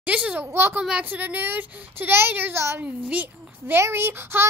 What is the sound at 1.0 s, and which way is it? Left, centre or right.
Speech, right.